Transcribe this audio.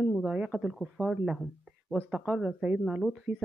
مضايقة الكفار لهم. واستقر سيدنا لوط في.